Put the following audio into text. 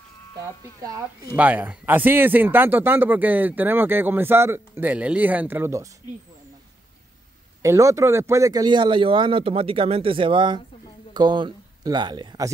Capi, capi. Vaya, así sin tanto, tanto, porque tenemos que comenzar. Dele, elija entre los dos. El otro, después de que elija a la Joana, automáticamente se va con la Ale. Así.